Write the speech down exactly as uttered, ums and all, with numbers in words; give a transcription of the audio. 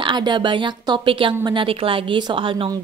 Ada banyak topik yang menarik lagi soal nonggeng.